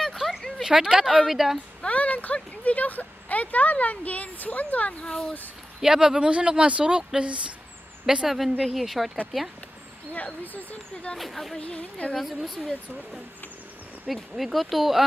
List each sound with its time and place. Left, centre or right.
0.0 s a sound: centre
0.7 s speech: centre
1.0 s speech: centre
1.8 s speech: left
5.0 s speech: centre
5.8 s speech: centre
8.3 s speech: centre
10.1 s speech: left
11.1 s speech: centre
11.6 s a woman's voice: left
12.1 s speech: centre